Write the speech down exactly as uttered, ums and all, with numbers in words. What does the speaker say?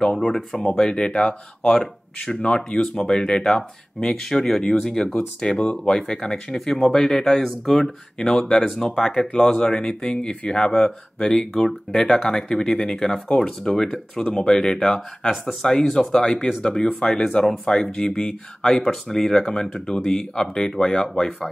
Download it from mobile data or should not use mobile data. Make sure you're using a good stable Wi-Fi connection. If your mobile data is good, you know, there is no packet loss or anything. If you have a very good data connectivity, then you can of course do it through the mobile data. As the size of the I P S W file is around five G B, I personally recommend to do the update via Wi-Fi.